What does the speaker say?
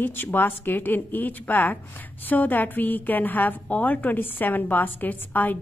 Each basket in each bag so that we can have all 27 baskets. I